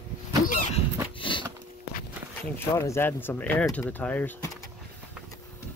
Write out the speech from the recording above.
I think Sean is adding some air to the tires.